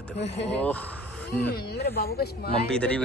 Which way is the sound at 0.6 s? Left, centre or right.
Centre.